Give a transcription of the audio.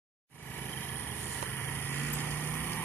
(no speech)